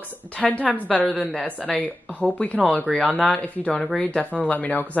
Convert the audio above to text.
10 times better than this, and I hope we can all agree on that. If you don't agree, definitely let me know, because